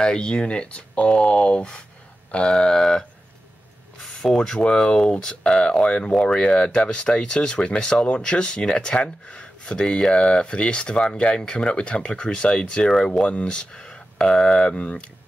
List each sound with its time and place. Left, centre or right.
0.0 s speech: left
4.4 s speech: centre